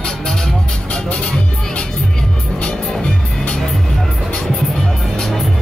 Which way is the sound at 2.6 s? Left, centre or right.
Left.